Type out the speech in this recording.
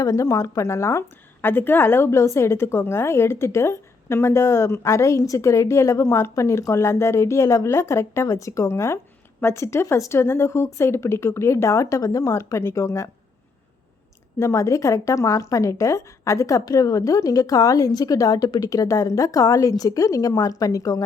வந்து மார்க் பண்ணலாம். அதுக்கு அளவு ப்ளவுஸை எடுத்துக்கோங்க. எடுத்துகிட்டு நம்ம அந்த அரை இன்ச்சுக்கு ரெடி அளவு மார்க் பண்ணியிருக்கோம்ல, அந்த ரெடி அளவில் கரெக்டாக வச்சுக்கோங்க. வச்சுட்டு ஃபஸ்ட்டு வந்து அந்த ஹூக் சைடு பிடிக்கக்கூடிய டாட்டை வந்து மார்க் பண்ணிக்கோங்க. இந்த மாதிரி கரெக்டாக மார்க் பண்ணிவிட்டு அதுக்கப்புறம் வந்து நீங்கள் 1/4 இன்ச்சுக்கு டாட்டு பிடிக்கிறதா இருந்தால் 1/4 இன்ச்சுக்கு நீங்கள் மார்க் பண்ணிக்கோங்க.